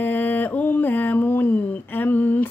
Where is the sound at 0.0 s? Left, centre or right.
Left.